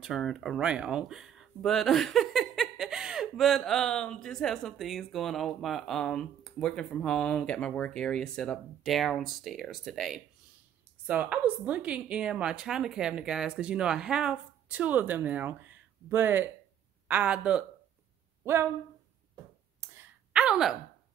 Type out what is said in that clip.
Turned around, but just have some things going on with my working from home. Got my work area set up downstairs today. So I was looking in my china cabinet, guys, because you know I have two of them now, but I don't know.